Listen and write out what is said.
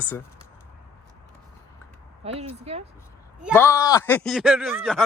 Hayır Rüzgar. Vay, yine Rüzgar.